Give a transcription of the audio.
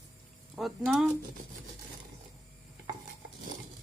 Одна.